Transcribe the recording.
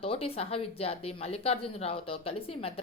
తోటి సహ విద్యార్థి మల్లికార్జునరావుతో కలిసి.